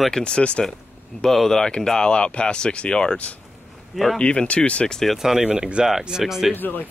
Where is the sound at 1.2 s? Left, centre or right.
Centre.